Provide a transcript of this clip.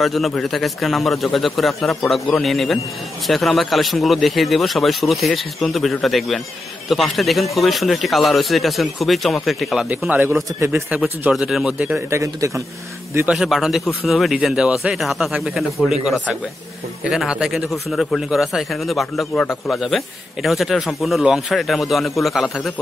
জন্য ভিডিও থাকা স্ক্রিন নাম্বারে যোগাযোগ করে আপনারা প্রোডাক্টগুলো নিয়ে নেবেন। সো এখন আমরা কালেকশনগুলো দেখিয়ে দেবো, সবাই শুরু থেকে শেষ পর্যন্ত ভিডিওটা দেখবেন। তো ফার্স্টে দেখুন খুবই সুন্দর একটি কালার রয়েছে, যেটা খুবই চমৎকার একটি কালার দেখুন। আর এগুলো হচ্ছে ফেব্রিক্স থাকবে হচ্ছে জর্জেটের মধ্যে। এটা কিন্তু দেখুন দুই পাশে বাটন দিয়ে খুব সুন্দরভাবে ডিজাইন দেওয়া আছে। এটা হাতা থাকবে, এখানে ফোল্ডিং করা থাকবে, এখানে হাতায় কিন্তু খুব সুন্দরভাবে ফোল্ডিং করা আছে। এখানে কিন্তু বাটনটা পুরোটা খোলা যাবে। এটা হচ্ছে একটা সম্পূর্ণ লং শার্ট, এটার মধ্যে অনেকগুলো কালার থাকবে।